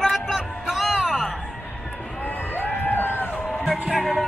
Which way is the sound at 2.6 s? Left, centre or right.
Left.